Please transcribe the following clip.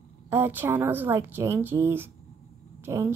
Channels like Janjies.